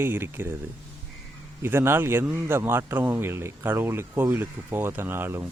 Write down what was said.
இருக்கிறது. இதனால் எந்த மாற்றமும் இல்லை. கடவுள் கோவிலுக்கு போவதனாலும்.